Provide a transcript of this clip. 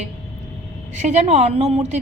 সে যেন অন্য মূর্তি।